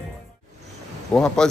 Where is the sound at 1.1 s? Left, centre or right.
Centre.